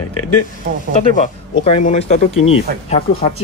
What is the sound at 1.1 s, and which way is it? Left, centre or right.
Speech, left.